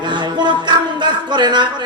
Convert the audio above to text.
কোনো কাম কাজ করে না।